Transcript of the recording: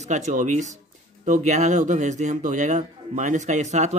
का 24, तो 11 अगर उधर भेज दें हम तो हो जाएगा माइनस का ये 7।